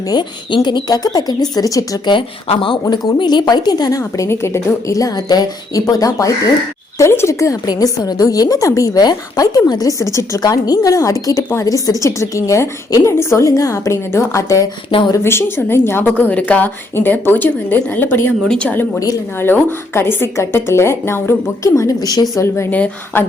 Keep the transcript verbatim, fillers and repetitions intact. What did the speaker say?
இங்க நீ கக்க பக்கன்னு சிரிச்சிட்டு இருக்க. ஆமா, உனக்கு உண்மையிலேயே பைத்தியம் தானா அப்படின்னு கேட்டதும், இல்ல அத்தை, இப்போதான் பைத்தியம் தெளிச்சிருக்கு அப்படின்னு சொன்னதும், என்ன தம்பி இவ பைத்தியம் மாதிரி சிரிச்சிட்டு இருக்கா, நீங்களும் அதுக்கேற்ற மாதிரி சிரிச்சிட்டு இருக்கீங்க, என்னன்னு சொல்லுங்க அப்படின்னதும், அத்தை நான் ஒரு விஷயம் சொன்ன ஞாபகம் இருக்கா? இந்த பூஜை வந்து நல்லபடியா முடிஞ்சாலும் முடியலனாலும் கடைசி கட்டத்துல நான் ஒரு முக்கியமான விஷயம் சொல்வேன்னு அந்த.